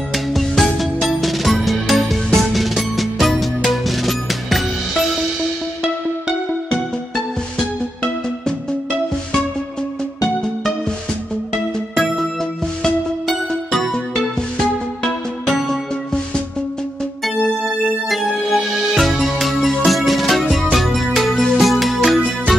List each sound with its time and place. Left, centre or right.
0.1 s music: centre
6.7 s music: centre
11.9 s music: centre
13.3 s music: centre
18.1 s music: centre